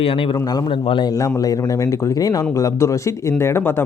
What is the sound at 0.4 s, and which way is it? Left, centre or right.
Speech, left.